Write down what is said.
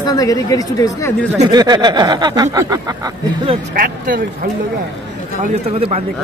जाँदाखेरि गेडी चुटेको क्या निरज भाइ, छ्याट्ट खल्लो क्या, अलि यस्तो गर्दै बाँध्ने।